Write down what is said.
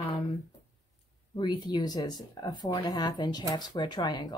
wreath uses, a 4.5 inch half square triangle.